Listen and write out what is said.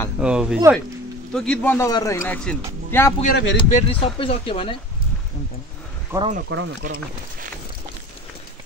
ओइ त्यो गीत बन्द गरेर हिँड एकछिन, त्यहाँ पुगेर फेरि ब्याट्री सबै सक्यो भने। कराउन कराउन कराउन।